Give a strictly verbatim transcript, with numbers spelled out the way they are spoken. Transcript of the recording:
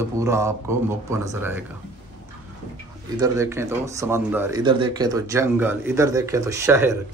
पूरा आपको मोकपो नज़र आएगा। इधर देखें तो समंदर, इधर देखें तो जंगल, इधर देखें तो शहर।